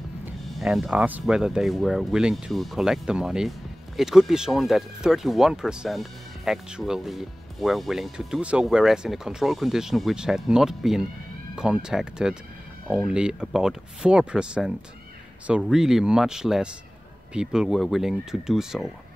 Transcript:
And asked whether they were willing to collect the money, it could be shown that 31% actually were willing to do so, whereas in a control condition which had not been contacted, only about 4%. So really much less people were willing to do so.